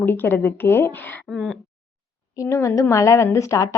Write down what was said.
முடிக்கிறதுக்கு. இன்னும் வந்து மழை வந்து ஸ்டார்ட்.